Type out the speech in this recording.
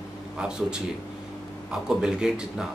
आप सोचिए, आपको बिल गेट जितना।